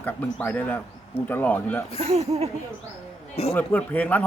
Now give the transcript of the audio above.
กัดมึงไปได้แล้ว กูจะหล่ออยู่แล้ว ก็เลยเปิดเพลงร้าน